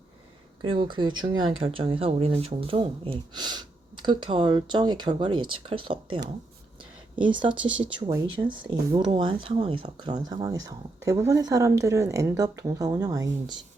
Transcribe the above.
그리고 그 중요한 결정에서 우리는 종종 그 결정의 결과를 예측할 수 없대요. In such situations, 이러한 상황에서, 그런 상황에서 대부분의 사람들은 end up 동사원형 ing.